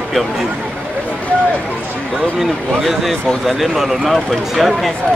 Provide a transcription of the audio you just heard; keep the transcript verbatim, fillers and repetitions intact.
Pia mjini. Kwa hiyo mimi nimpongeze kwa uzalendo alionao kwa nchi yake.